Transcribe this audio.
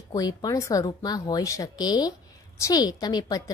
કોઈ પણ સ્વરૂપમાં હોઈ શકે છે. તમે પત્ર.